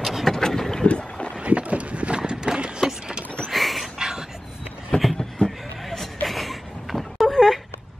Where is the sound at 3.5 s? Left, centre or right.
Centre.